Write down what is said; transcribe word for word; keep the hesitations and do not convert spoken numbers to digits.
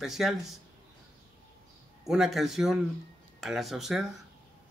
Especiales. Una canción a la Sauceda.